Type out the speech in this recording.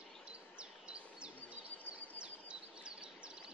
(no speech)